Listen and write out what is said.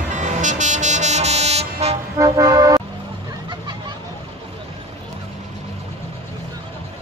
(no speech)